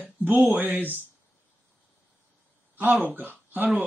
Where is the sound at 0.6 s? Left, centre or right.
Right.